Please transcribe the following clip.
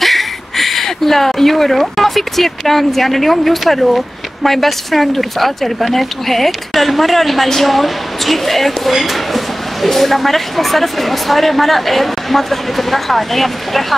ليورو. ما في كتير plans، يعني اليوم بيوصلوا my best friend ورفقاتي البنات وهيك. للمرة المليون جيت اكل، ولما رحت لصرف المصاري ما لقيت المطرح اللي كنت رايحة عليه، يعني كنت رايحة.